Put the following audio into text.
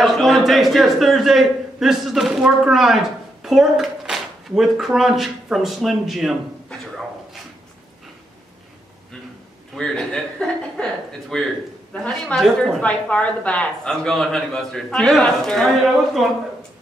One Taste Test Thursday. This is the pork rinds. Pork with crunch from Slim Jim. It's weird, isn't it? It's weird. The honey mustard's by far the best. I'm going honey mustard. Honey mustard. I was going.